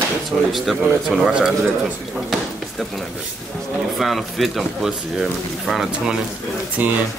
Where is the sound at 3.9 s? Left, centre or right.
Centre.